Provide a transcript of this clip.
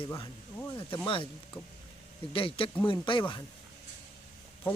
ว่าหั่น โอ้ย อาตมาก็อยากได้จักหมื่นไปว่าหั่น